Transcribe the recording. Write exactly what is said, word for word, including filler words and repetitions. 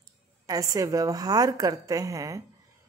ऐसे व्यवहार करते हैं।